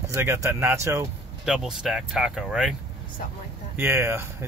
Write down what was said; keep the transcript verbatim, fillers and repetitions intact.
'Cause they got that nacho double stack taco, right? Something like that. Yeah.